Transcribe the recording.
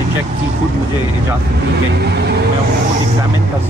Check की, खुद मुझे इजाज़त दी गई, मैं उनको खुद एग्जामिन कर।